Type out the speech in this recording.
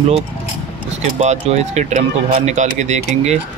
लोग। उसके बाद जो है इसके ड्रम को बाहर निकाल के देखेंगे।